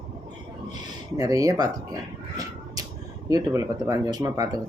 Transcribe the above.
நிறைய பார்த்துருக்கேன். யூடியூப்பில் 10-15 வருஷமாக பார்த்துக்கிட்டு.